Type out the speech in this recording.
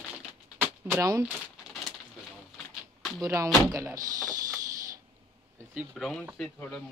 Brown, brown colour. ऐसी brown से थोड़ा।